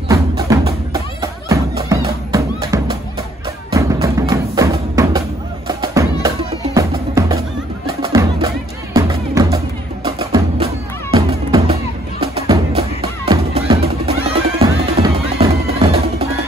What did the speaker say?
(no speech)